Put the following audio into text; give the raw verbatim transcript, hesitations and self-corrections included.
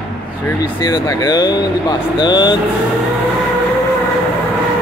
Serviceira tá grande, bastante.